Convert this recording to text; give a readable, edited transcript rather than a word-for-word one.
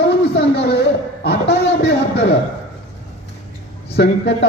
सांगावे आता या बेहद्दल संकट.